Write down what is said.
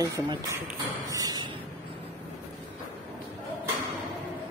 Мальчики.